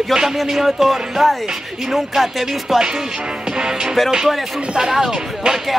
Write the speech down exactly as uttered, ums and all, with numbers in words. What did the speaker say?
Yo también he ido a todos rivales y nunca te he visto a ti. Pero tú eres un tarado, porque